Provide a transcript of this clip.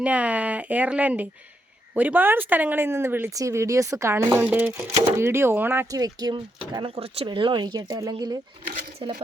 പിന്നെ എയർലാൻഡ്, ഒരുപാട് സ്ഥലങ്ങളിൽ നിന്ന് വിളിച്ച് വീഡിയോസ് കാണുന്നുണ്ട്. വീഡിയോ ഓണാക്കി വെക്കും. കാരണം കുറച്ച് വെള്ളം ഒഴിക്കട്ടെ, അല്ലെങ്കിൽ ചിലപ്പോൾ.